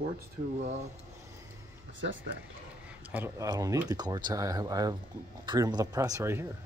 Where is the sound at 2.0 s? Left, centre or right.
Right.